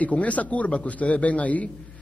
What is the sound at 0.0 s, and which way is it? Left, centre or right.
A man's voice, left.